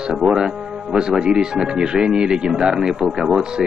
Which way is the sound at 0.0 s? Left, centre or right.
Centre.